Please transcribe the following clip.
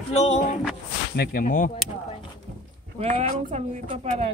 Me quemó. Voy a dar un saludito para